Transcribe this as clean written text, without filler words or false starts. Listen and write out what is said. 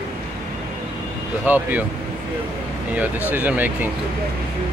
To help you in your decision making.